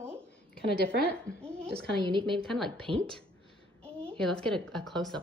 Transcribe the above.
Kind of different, just kind of unique, maybe kind of like paint. Here, let's get a close-up.